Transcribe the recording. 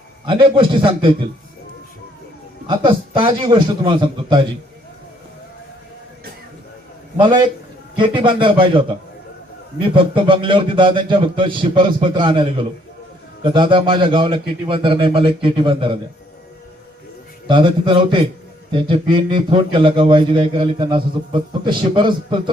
अनेक गोष्टी सांगता येतील. आता ताजी गोष्ट तुम्हाला सांगतो, ताजी. मला एक केटी बांधारा पाहिजे होता. मी फक्त बंगल्यावरती दादांच्या फक्त शिफारस पत्र आणायला गेलो का दादा, माझ्या गावाला केटी बांधारा नाही, मला एक केटी बांधारा द्या. दादा तिथं नव्हते. त्यांच्या पीएननी फोन केला का वायजी गायकर आले, त्यांना असं फक्त शिफारस पत्र.